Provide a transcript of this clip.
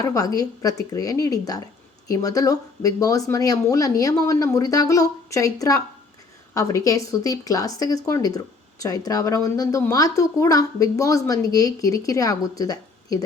ಖಾರವಾಗಿ ಪ್ರತಿಕ್ರಿಯೆ ನೀಡಿದ್ದಾರೆ. ಈ ಮೊದಲು ಬಿಗ್ ಬಾಸ್ ಮನೆಯ ಮೂಲ ನಿಯಮವನ್ನು ಮುರಿದಾಗಲೂ ಚೈತ್ರಾ ಅವರಿಗೆ ಸುದೀಪ್ ಕ್ಲಾಸ್ ತೆಗೆದುಕೊಂಡಿದ್ರು. ಚೈತ್ರಾ ಅವರ ಒಂದೊಂದು ಮಾತು ಕೂಡ ಬಿಗ್ ಬಾಸ್ ಮಂದಿಗೆ ಕಿರಿಕಿರಿ ಆಗುತ್ತಿದೆ.